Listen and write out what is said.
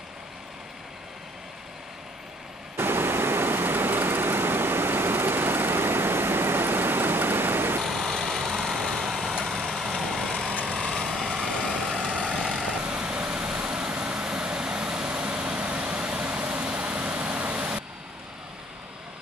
(no speech)